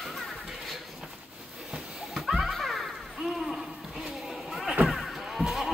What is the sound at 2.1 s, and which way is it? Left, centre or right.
Music, centre.